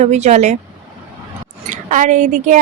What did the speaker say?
ছবি চলে। আর এইদিকে।